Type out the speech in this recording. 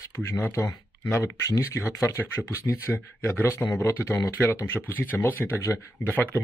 Spójrz na to, nawet przy niskich otwarciach przepustnicy, jak rosną obroty, to on otwiera tą przepustnicę mocniej, także de facto